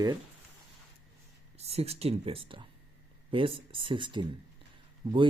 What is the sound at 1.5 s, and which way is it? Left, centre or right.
Speech, right.